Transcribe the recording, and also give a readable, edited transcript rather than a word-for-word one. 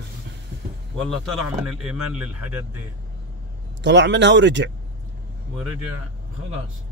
ولا طلع من الإيمان للحاجات دي؟ طلع منها ورجع. ورجع خلاص.